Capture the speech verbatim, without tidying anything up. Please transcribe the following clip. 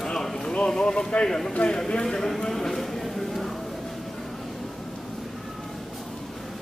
No, no, no caigan, no caigan. Digan que no.